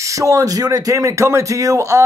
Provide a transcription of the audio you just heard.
Sean's View Entertainment coming to you on.